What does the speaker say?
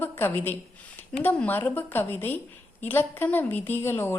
கவிதை. இந்த மரபு கவிதை இலக்கண விதிகளோடு.